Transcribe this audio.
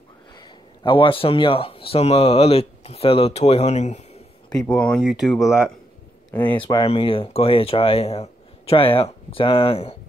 I watched some other fellow toy hunting people on YouTube a lot, and they inspired me to go ahead and try it out. 'Cause I